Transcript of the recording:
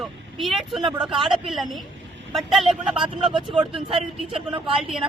Periods ఉన్నప్పుడు ఒక ఆడపిల్లని బట్టలు లేకుండా బాత్రూంలోకి వచ్చి కొడుతుంది సార్. ఇది టీచర్ కున్న క్వాలిటీ.